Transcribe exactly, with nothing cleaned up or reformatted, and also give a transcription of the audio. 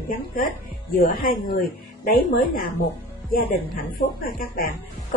Gắn kết giữa hai người, đấy mới là một gia đình hạnh phúc ha các bạn.